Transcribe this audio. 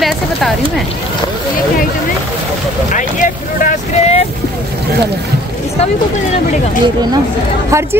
वैसे बता रही हूँ मैं। ये क्या आइटम है? आइए fruit ice cream. चलो इसका भी कूपन लेना पड़ेगा। ये लो ना, हर चीज।